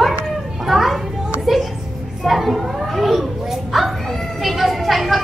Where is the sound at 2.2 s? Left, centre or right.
Centre.